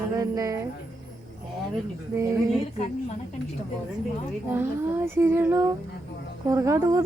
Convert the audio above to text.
അതന്നെ. ആ ശരിയാണോ, കുറകാട്ട്.